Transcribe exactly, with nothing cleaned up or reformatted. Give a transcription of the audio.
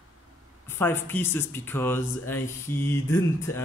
Five pieces because uh, he didn't. Uh,